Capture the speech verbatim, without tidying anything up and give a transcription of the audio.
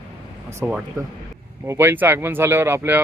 असं वाटतं. मोबाईलचं आगमन झाल्यावर आपल्या.